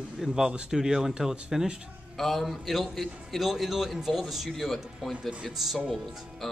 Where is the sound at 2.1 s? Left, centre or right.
Centre.